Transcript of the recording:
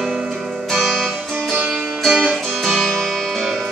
(no speech)